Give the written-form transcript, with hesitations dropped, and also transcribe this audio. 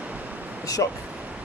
A shock.